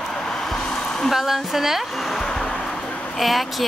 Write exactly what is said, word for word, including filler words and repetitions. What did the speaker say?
Balança, né? É aqui.